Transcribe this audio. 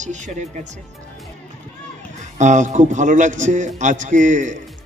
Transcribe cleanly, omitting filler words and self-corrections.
ঈশ্বরের কাছে। খুব ভালো লাগছে আজকে।